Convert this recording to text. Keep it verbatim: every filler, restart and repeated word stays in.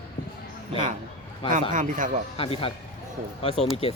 ห้าม มหาศาล ห้ามห้ามพิทักษ์แบบ ห้ามพิทักษ์ โอ้โห เพราะโซมีเกรด